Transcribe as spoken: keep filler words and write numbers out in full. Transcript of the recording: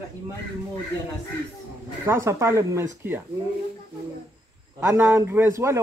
Imani moja na sisi. Sasa pale mmesikia ana address wale.